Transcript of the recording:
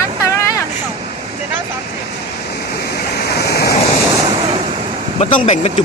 แต่ไม่ได้32 มันต้องแบ่งเป็นจุด